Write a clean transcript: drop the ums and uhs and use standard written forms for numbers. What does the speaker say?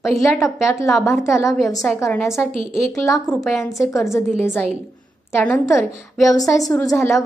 पहिल्या टप्प्यात लाभार्थ्याला व्यवसाय करण्यासाठी 1 लाख रुपयांचे कर्ज दिले जाईल. त्यानंतर व्यवसाय सुरू झाल्यावर.